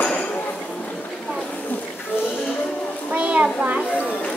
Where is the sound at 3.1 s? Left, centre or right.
Right.